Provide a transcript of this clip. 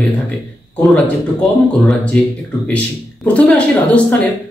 হয়ে থাকে। কোনো রাজ্যে একটু কম, কোনো রাজ্যে একটু বেশি। প্রথমে আসি রাজস্থানের।